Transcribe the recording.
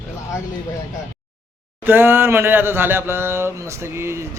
आग लई भया का. तर मंडळी, आता झालं आपलं मस्त की.